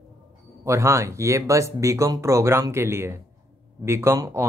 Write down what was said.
और हाँ, ये बस बीकॉम प्रोग्राम के लिए है, बीकॉम।